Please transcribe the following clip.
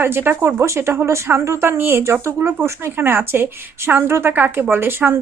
যেটা করব সেটা হলো সান্দ্রতা নিয়ে যতগুলো প্রশ্ন এখানে আছে, সান্দ্রতা কাকে বলে,